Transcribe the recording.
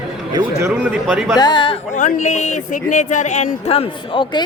એવું જરૂર નથી, પરિવાર. The only signature and thumbs, okay.